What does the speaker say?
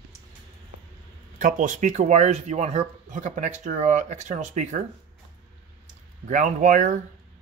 A couple of speaker wires if you want to hook up an extra external speaker. Ground wire.